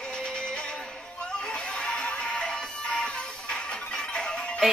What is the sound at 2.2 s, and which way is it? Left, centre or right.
Music, left.